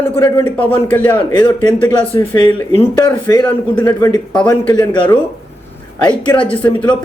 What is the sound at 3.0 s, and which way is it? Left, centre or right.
Speech, centre.